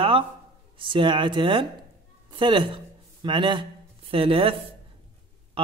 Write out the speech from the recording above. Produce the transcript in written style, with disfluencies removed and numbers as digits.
ساعتان، ثلاثة، معناه 3.